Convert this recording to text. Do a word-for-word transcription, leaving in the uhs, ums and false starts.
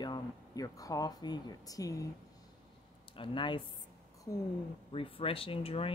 Um, your coffee, your tea, a nice, cool, refreshing drink.